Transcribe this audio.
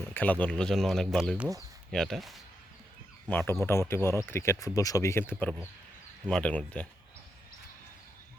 খেলাধুলার জন্য অনেক ভালো হইব। ইয়াটা মাঠও মোটামুটি বড়, ক্রিকেট ফুটবল সবই খেলতে পারবো মাঠের মধ্যে।